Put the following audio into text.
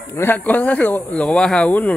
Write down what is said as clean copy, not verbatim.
Esa cosa lo baja uno.